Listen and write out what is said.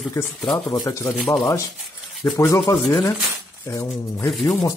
Do que se trata, vou até tirar da embalagem. Depois eu vou fazer, né, um review.